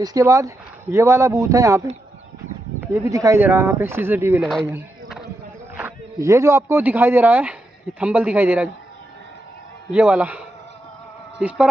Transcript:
इसके बाद ये वाला बूथ है यहाँ पे, ये भी दिखाई दे रहा है, यहाँ पे CCTV लगाई है। ये जो आपको दिखाई दे रहा है, ये थंबल दिखाई दे रहा है ये वाला, इस पर।